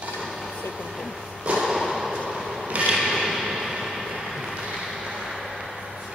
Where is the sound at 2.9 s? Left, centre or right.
Centre.